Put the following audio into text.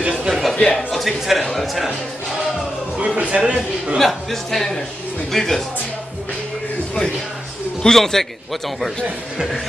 Just 30,000. Yeah. I'll take a 10 out. I have a 10 out. Do we put a 10 in there? No, there's a 10 in there. Leave this. Who's on second? What's on first?